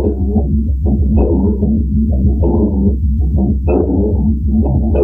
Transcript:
(no speech)